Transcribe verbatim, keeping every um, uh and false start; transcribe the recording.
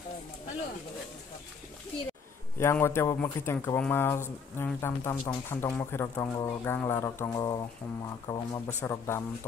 Yang tebo mwkhwtwng kwbangma yang tam tam tong phantok mwkhwi rok tongo gangla rok tongo kwbangma bwswk rok dam.